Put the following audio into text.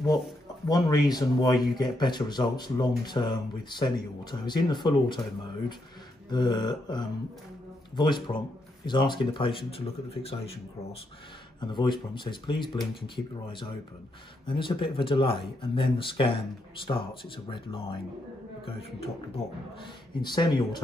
One reason why you get better results long term with semi-auto is in the full auto mode, the voice prompt is asking the patient to look at the fixation cross, and the voice prompt says, please blink and keep your eyes open. And there's a bit of a delay, and then the scan starts. It's a red line that goes from top to bottom. In semi-auto